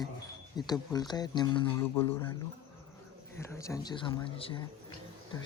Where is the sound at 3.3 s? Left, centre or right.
Centre.